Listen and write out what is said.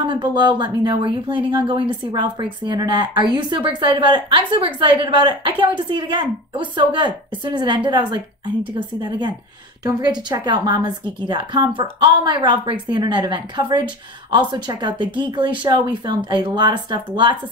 Comment below, let me know, are you planning on going to see Ralph Breaks the Internet? Are you super excited about it? I'm super excited about it. I can't wait to see it again. It was so good. As soon as it ended, I was like, I need to go see that again. Don't forget to check out mamasgeeky.com for all my Ralph Breaks the Internet event coverage. Also check out The Geekly Show. We filmed a lot of stuff, lots of